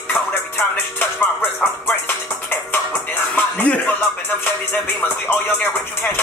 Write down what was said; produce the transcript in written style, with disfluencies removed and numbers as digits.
Cold every time that you touch my wrist. I'm the greatest nigga, can't fuck with this. My niggas pull up in them Chevys and Beamers. We all young and rich, you can't.